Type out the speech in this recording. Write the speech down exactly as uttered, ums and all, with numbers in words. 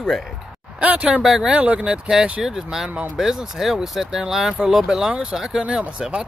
Rag. I turned back around looking at the cashier, just minding my own business. Hell, we sat there in line for a little bit longer, so I couldn't help myself. I